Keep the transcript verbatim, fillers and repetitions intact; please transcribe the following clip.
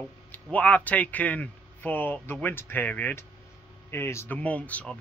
What I've taken for the winter period is the months of